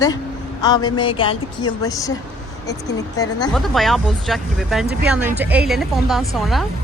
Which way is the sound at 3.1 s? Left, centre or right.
Centre.